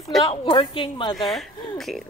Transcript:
Not working, mother. Okay.